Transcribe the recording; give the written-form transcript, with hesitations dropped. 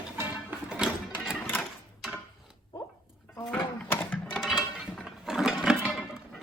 어? 아.